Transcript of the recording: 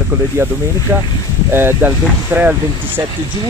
Mercoledì a domenica, dal 23 al 27 giugno.